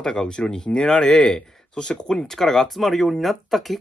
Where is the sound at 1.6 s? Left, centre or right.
Left.